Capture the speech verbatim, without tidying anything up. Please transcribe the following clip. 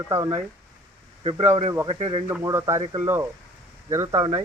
జరుగుతూ ఉన్నాయి. ఫిబ్రవరి ఒకటి, రెండు, మూడో తారీఖుల్లో జరుగుతూ ఉన్నాయి.